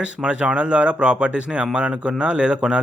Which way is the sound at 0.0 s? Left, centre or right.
Right.